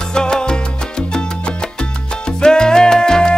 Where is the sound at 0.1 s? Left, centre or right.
Centre.